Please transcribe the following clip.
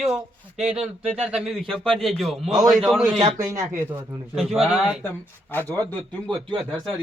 તે તો તમે હિસાબ કરી દેજો. હવે એ તો હું હિસાબ કરી નાખ્યો, એ તો વાંધો નહીં. કશું વાંધો નહીં. આ જો ધોતિયું બોતિયું અધર.